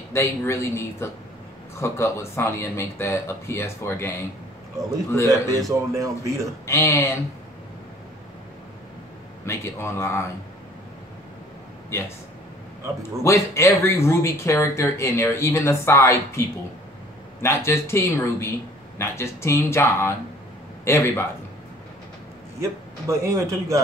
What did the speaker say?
They really need to hook up with Sony and make that a PS4 game. At least put that bitch on down Vita. And make it online. Yes. I'll be RWBY. With every RWBY character in there, even the side people. Not just Team RWBY, not just Team John. Everybody. Yep. But anyway, tell you guys.